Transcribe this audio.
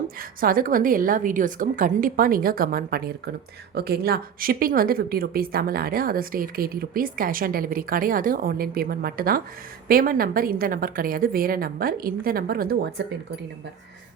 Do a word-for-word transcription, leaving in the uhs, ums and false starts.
So அதுக்கு வந்து எல்லா வீடியோஸ்க்கும் கண்டிப்பாக நீங்கள் கமெண்ட் பண்ணியிருக்கணும், ஓகேங்களா? ஷிப்பிங் வந்து fifty rupees Tamil Nadu, other ஸ்டேட்க்கு eighty rupees. Cash on delivery கிடையாது, ஆன்லைன் பேமெண்ட் மட்டும் தான். பேமெண்ட் நம்பர் இந்த நம்பர் கிடையாது, வேறு நம்பர். இந்த நம்பர் வந்து WhatsApp enquiry number.